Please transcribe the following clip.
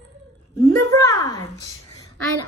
Navraj. And